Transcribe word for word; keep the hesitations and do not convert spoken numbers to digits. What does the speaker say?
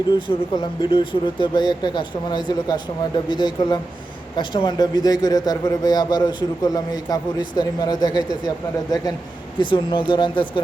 Video শুরু করলাম। Video শুরুতে ভাই একটা কাস্টমার আইছিল, কাস্টমারটা বিদায় করলাম। কাস্টমারটা বিদায় করে তারপরে ভাই আবারও শুরু করলাম। এই কাপড় ইস্তারি মারা দেখাইতেছি, আপনারা দেখেন, কিছু নজর আন্দাজ করে।